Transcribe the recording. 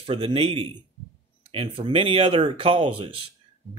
For the needy and for many other causes.